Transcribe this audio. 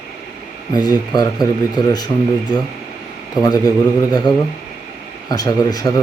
Magic পার্কের ভিতরের সৌন্দর্য তোমাদেরকে ঘুরে ঘুরে দেখাবো। আশা করি সাথে।